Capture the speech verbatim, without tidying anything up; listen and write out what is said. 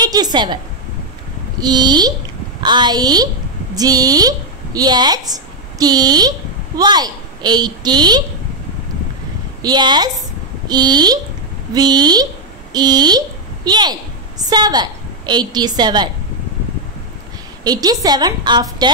Eighty seven. E I G H T Y eighty S E V E N seven eighty seven. Eighty seven after.